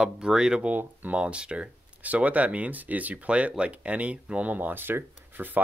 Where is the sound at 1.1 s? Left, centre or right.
Right.